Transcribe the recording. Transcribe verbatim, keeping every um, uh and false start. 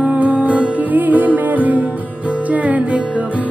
की मेरी चैन कब।